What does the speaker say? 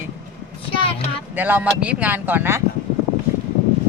ใช่ครับ เดี๋ยวเรามาบีบงานก่อนนะ